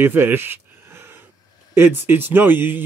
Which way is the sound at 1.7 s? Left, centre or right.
Right.